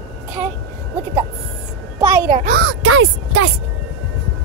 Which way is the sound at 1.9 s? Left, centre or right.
Centre.